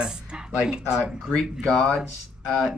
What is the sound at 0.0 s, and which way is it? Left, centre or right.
Speech, centre.